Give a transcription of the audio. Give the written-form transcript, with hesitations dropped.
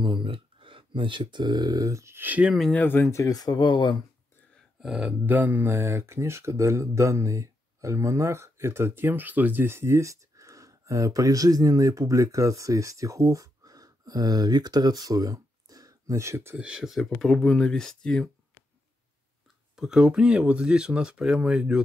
Номер. Значит, чем меня заинтересовала данная книжка, данный альманах, это тем, что здесь есть прижизненные публикации стихов Виктора Цоя. Значит, сейчас я попробую навести покрупнее. Вот здесь у нас прямо идет.